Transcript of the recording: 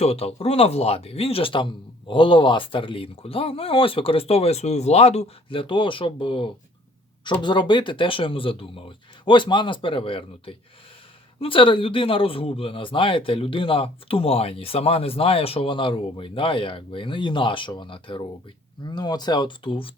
Йотал, руна влади. Він же ж там голова Старлінку. Да? Ну і ось використовує свою владу для того, щоб зробити те, що йому задумалось. Ось Манас перевернутий. Ну, це людина розгублена, знаєте, людина в тумані, сама не знає, що вона робить, да, якби, і на що вона те робить. Ну, оце от в